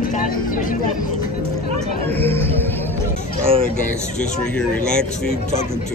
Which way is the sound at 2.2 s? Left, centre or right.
Centre.